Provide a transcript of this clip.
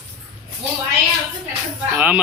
உன் வாயை வந்து. ஆமாம்.